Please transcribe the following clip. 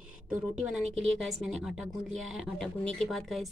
तो रोटी बनाने के लिए गाइस मैंने आटा गूंद लिया है। आटा गूंदने के बाद गाइस।